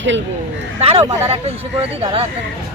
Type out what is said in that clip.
খেলবো। দাঁড়াও মাদার, একটা ইস্যু করে দিই, দাঁড়াও একটা।